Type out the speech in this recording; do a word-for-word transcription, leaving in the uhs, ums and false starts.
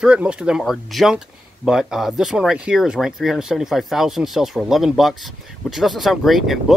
Through it, most of them are junk, but uh, this one right here is ranked three hundred seventy-five thousand, sells for eleven bucks, which doesn't sound great in books.